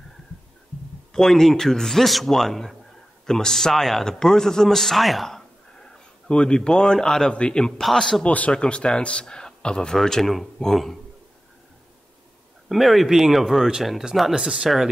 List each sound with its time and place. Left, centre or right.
1.1 s a man's voice: centre
8.3 s a man's voice: centre
12.6 s a man's voice: centre